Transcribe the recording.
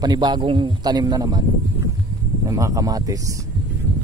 Panibagong tanim na naman ng mga kamatis.